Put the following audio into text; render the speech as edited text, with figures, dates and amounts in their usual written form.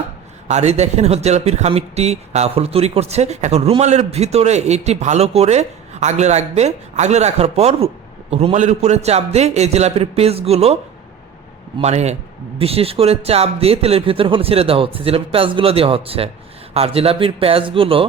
আর এই দেখেন জিলাপির খামিরটি ফুল তৈরি করছে। এখন রুমালের ভিতরে এটি ভালো করে আগলে রাখবে। আগলে রাখার পর রুমালের উপরে চাপ দিয়ে এই জিলাপির পেজগুলো মানে বিশেষ করে চাপ দিয়ে তেলের ভিতরে হলে ছেড়ে দেওয়া হচ্ছে, জিলাপির প্যাঁচগুলো দেওয়া হচ্ছে। আর জিলাপির প্যাঁচগুলো।